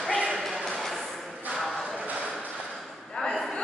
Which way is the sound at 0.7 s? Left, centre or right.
Centre.